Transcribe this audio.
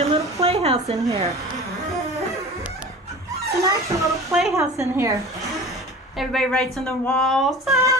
A little playhouse in here. It's an actual little playhouse in here. Everybody writes on the walls.